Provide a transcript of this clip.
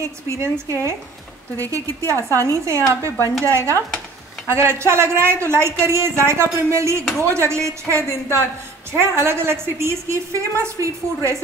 Experience के हैं। तो देखिए कितनी आसानी से यहाँ पे बन जाएगा। अगर अच्छा लग रहा है तो लाइक करिए। जायका प्रीमियर लीग रोज अगले 6 दिन तक 6 अलग अलग सिटीज़ की famous street food.